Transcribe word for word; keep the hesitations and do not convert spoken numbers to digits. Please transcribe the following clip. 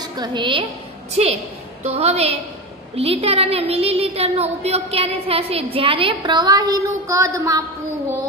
કહે છે. તો હવે લીટર અને મિલીલીટરનો ઉપયોગ ક્યારે થશે? જ્યારે પ્રવાહીનું કદ માપવું.